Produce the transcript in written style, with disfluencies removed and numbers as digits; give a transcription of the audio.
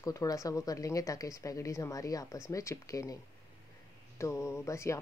को थोड़ा सा वो कर लेंगे ताकि स्पैगेटीज़ हमारी आपस में चिपके नहीं। तो बस यहाँ।